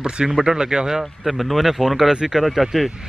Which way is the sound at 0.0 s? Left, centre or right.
Right.